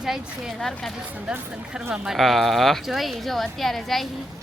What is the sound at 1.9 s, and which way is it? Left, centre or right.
Speech, centre.